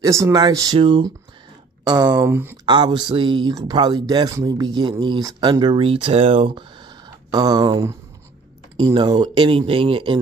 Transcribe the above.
It's a nice shoe. Obviously, you could probably definitely be getting these under retail. You know, anything in